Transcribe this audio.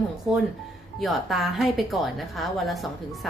ของคนหยอดตาให้ไปก่อนนะคะวันละ 2-3